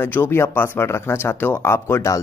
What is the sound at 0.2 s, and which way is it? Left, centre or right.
Speech, left.